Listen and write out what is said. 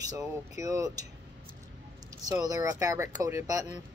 So cute. So they're a fabric coated button.